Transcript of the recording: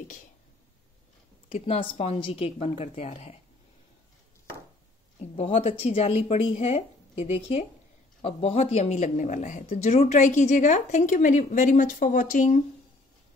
देखिए कितना spongy cake बनकर तैयार है। बहुत अच्छी जाली पड़ी है, ये देखिए, और बहुत यमी लगने वाला है। तो जरूर ट्राई कीजिएगा। Thank you very very much for watching.